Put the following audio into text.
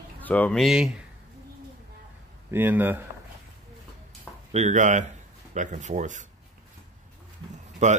So me being the bigger guy, back and forth. But